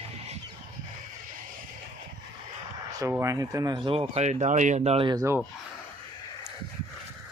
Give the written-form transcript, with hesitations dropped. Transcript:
જુઓ, અહીં તમે જુઓ, ખાલી ડાળીએ ડાળીએ જુઓ.